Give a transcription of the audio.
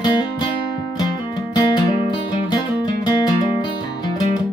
(no speech)